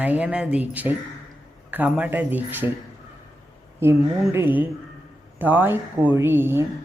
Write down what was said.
நயன தீட்சை, கமட தீட்சை இம்மூன்றில் தாய்க்கோழி.